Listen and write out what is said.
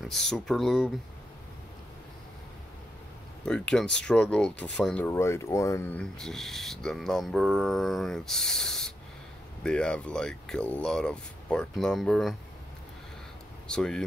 It's Superlube. You can struggle to find the right one. The number, it's they have like a lot of part number, so you